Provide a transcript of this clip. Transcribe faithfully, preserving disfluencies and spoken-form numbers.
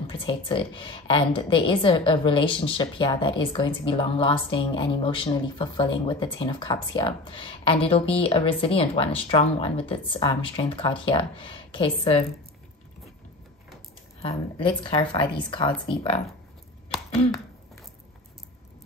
Protected. And there is a, a relationship here that is going to be long lasting and emotionally fulfilling with the Ten of Cups here. And it'll be a resilient one, a strong one with its um, Strength card here. Okay, so um, let's clarify these cards, Libra.